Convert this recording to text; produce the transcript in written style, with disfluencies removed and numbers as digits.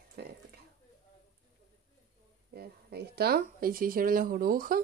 Ahí está, ahí se hicieron las burbujas.